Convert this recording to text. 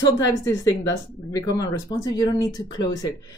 Sometimes this thing does become unresponsive. You don't need to close it.